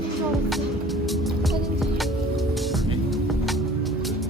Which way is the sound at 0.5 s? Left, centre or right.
Centre.